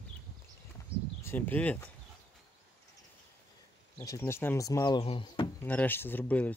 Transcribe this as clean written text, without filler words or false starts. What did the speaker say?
Всім привіт! Значить, почнемо з малого. Нарешті зробили.